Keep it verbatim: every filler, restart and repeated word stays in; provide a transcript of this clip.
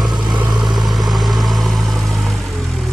(no speech)